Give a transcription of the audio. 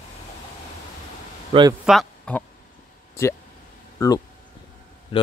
瑞芳，好，加入。